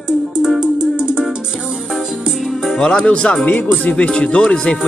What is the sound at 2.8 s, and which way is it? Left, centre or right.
Speech, centre.